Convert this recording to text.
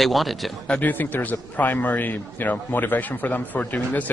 They wanted to. I do think there's a primary, motivation for them for doing this.